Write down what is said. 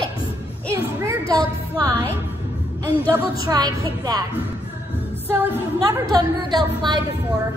Six is rear delt fly and double tri kickback. So if you've never done rear delt fly before,